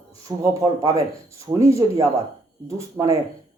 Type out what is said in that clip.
শুভ ফল পাবেন। শনি যদি আবার মানে